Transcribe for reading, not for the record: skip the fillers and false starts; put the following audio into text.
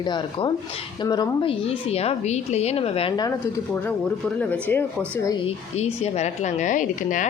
இருக்கும். நம்ம ரொம்ப ஈஸியாக வீட்டிலையே நம்ம வேண்டான்னு தூக்கி போடுற ஒரு பொருளை வச்சு கொசுவை ஈஸியாக விரட்டலாங்க. இதுக்கு.